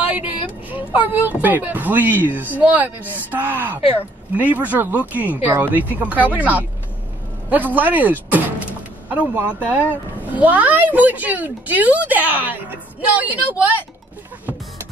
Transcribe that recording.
I feel so Babe, bad. Please. What, baby? Stop. Here. Neighbors are looking, bro. They think I'm crazy. Open your mouth. That's lettuce. I don't want that. Why would you do that? No, you know what?